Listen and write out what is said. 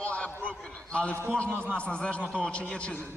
All have brokenness. Але в кожного з нас, незалежно того, чи є чи